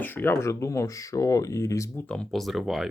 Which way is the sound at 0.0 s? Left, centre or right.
Left.